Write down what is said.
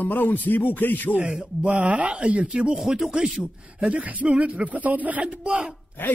المرأة ونسيبو كيشوف. باها اي نسيبو خوتو كيشوف، هذاك حسبهم ولاد الحب كتوظف عند باها.